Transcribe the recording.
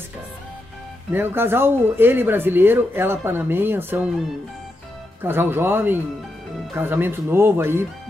Né? O casal, ele brasileiro, ela panamenha, são um casal jovem, um casamento novo aí.